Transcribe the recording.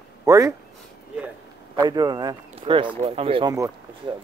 Where are you? Yeah. How you doing, man? Chris. Up, I'm his homeboy. What's up?